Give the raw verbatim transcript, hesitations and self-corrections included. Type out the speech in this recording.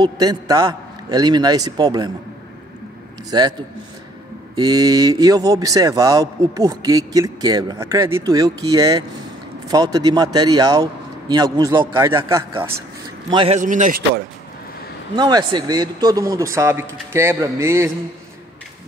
Tentar eliminar esse problema, certo? E, e eu vou observar o, o porquê que ele quebra. Acredito eu que é falta de material em alguns locais da carcaça. Mas resumindo a história, não é segredo, todo mundo sabe que quebra mesmo.